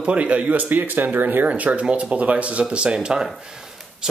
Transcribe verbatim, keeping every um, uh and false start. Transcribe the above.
Put a, a U S B extender in here and charge multiple devices at the same time.